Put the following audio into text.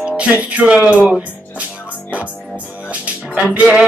'Tis true. And the